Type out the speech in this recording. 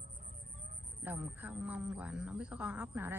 Đồng không mông quạnh, không biết có con ốc nào đây.